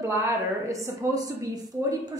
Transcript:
Bladder is supposed to be 40%